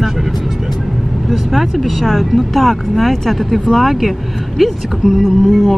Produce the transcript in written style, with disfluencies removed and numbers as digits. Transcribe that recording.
Плюс 5 обещают. Ну так, знаете, от этой влаги. Видите, как мы.